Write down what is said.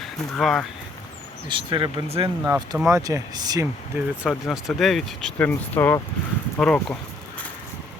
2,4 бензин на автоматі, 7999, 14 року.